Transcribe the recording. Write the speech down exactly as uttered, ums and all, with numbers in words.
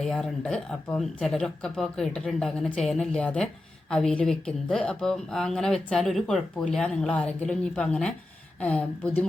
പറയാറുണ്ട്. അപ്പം ചിലരൊക്കെ ഇപ്പോൾ കേട്ടിട്ടുണ്ട് അങ്ങനെ ചേനയില്ലാതെ അവിയൽ വെക്കുന്നത്. അപ്പം അങ്ങനെ വെച്ചാലൊരു കുഴപ്പമില്ല. നിങ്ങൾ ആരെങ്കിലും ഇനിയിപ്പോൾ അങ്ങനെ ബുദ്ധിമുട്ട്.